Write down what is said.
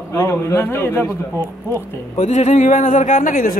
او نه نه، دا پکې پوخ پوخ دی. په دې ټیم کې بیا نظر کار نه کوي.